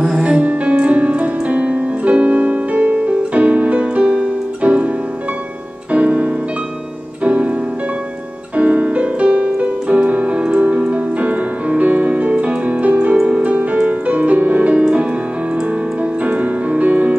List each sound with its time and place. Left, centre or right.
0.4 s music: right
5.9 s music: right
8.5 s music: right